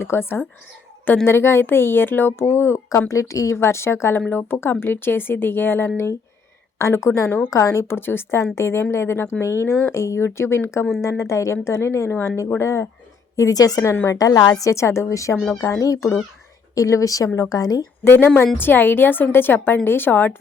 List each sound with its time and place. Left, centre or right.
0.0 s speech: left
6.7 s speech: left
7.3 s speech: left
7.5 s speech: left
13.3 s a woman's voice: left
13.9 s speech: left
14.2 s a woman's voice: left
18.0 s speech: left